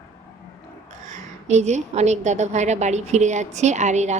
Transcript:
এই যে অনেক দাদা ভাইরা বাড়ি ফিরে যাচ্ছে, আর এই।